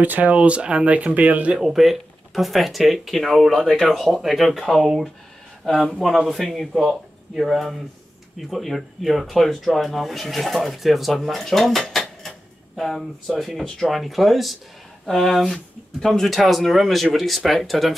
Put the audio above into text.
Hotels, and they can be a little bit pathetic, you know, like they go hot, they go cold. One other thing, you've got your clothes drying line, which you just put over to the other side and latch on. So if you need to dry any clothes. Comes with towels in the room, as you would expect. I don't